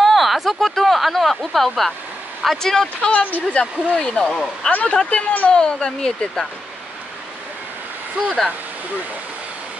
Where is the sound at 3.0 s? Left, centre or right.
Left.